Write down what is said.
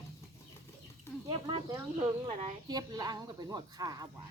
เจ็บมาแต่หึงๆละได้ เจ็บหลังก็ไปนวดขาหวาน